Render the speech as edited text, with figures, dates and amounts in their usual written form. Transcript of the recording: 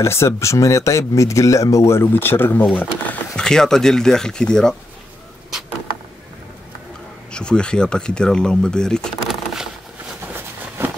على حساب باش من يطيب ما يتقلع ما والو، ما يتشرق ما والو. الخياطة ديال الداخل كي دايرة، شوفوا يا خياطة كي دايرة، اللهم بارك.